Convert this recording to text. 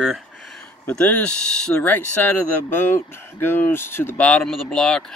But this, the right side of the boat goes to the bottom of the block.